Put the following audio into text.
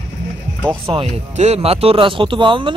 97. Motor расход i bormi buni?